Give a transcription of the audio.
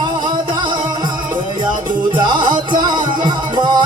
दादा या दुधाचा.